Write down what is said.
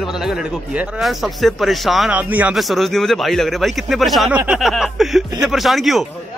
पता लगा लड़कों की है। और यार सबसे परेशान आदमी यहाँ पे सरोजनी मुझे भाई लग रहे हैं। भाई कितने परेशान हो? इतने परेशान क्यों हो?